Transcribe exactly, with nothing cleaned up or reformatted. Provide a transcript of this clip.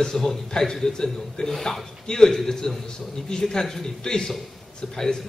时候，你派出的阵容跟你打第二节的阵容的时候，你必须看出你对手是排的什么。